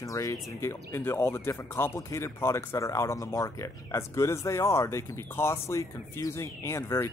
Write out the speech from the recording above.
Rates and get into all the different complicated products that are out on the market. As good as they are, they can be costly, confusing, and very